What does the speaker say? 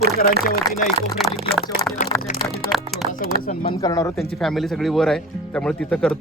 पुरकरांच्या वतीनं, eco friendly क्लबच्या वतीनं आपण त्यांचा तिथं छोटासा वर सन्मान करणार आहोत. त्यांची फॅमिली सगळी वर आहे, त्यामुळे तिथं करतो.